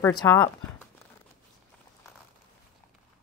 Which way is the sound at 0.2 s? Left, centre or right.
Centre.